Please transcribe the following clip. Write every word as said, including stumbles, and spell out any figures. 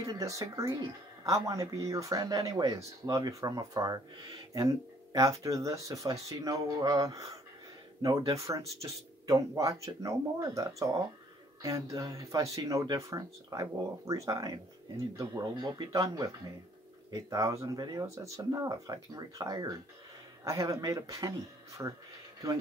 To disagree. I want to be your friend anyways. Love you from afar. And after this, if I see no, uh, no difference, just don't watch it no more. That's all. And uh, if I see no difference, I will resign, and the world will be done with me. eight thousand videos, that's enough. I can retire. I haven't made a penny for doing